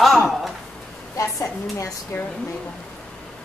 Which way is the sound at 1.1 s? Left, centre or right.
Left.